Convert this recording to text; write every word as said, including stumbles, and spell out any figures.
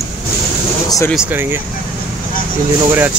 Service करेंगे। Engine वगैरह अच्छा।